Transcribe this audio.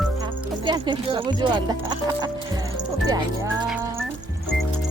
가. 호피 안녕. 너무 좋아한다. 호피 안녕.